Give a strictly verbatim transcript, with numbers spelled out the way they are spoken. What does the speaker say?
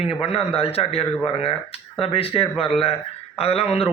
நீங்கள் பண்ண அந்த அல்சாட்டி இருக்குது பாருங்கள், அதான் பேசிட்டே இருப்பார்ல, அதெல்லாம் வந்து.